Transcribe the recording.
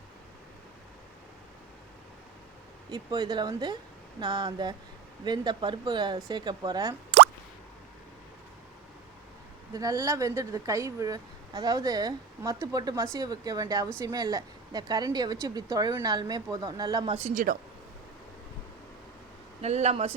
இப்போ இதில் வந்து நான் அந்த வெந்த பருப்பு சேர்க்க போகிறேன். இது நல்லா வெந்துடுது. அதாவது மத்து போட்டு மசிய வைக்க வேண்டிய அவசியமே இல்லை. இந்த கரண்டியை வச்சு இப்படி துழவினாலுமே போதும், நல்லா மசிஞ்சிடும். நல்லா.